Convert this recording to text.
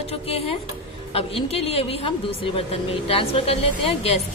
चुके हैं। अब इनके लिए भी हम दूसरे बर्तन में ट्रांसफर कर लेते हैं। गैस।